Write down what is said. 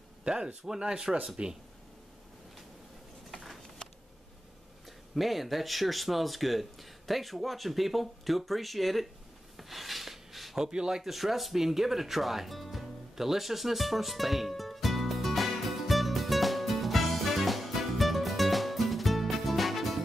That is one nice recipe. Man, that sure smells good. Thanks for watching, people. Do appreciate it. Hope you like this recipe and give it a try. Deliciousness from Spain.